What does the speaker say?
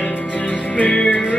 Spirit.